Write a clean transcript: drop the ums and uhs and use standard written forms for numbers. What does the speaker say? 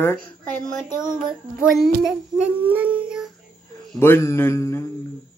Banana. Banana.